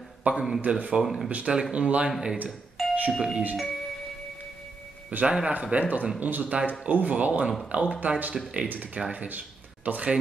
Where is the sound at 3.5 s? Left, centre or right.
Centre.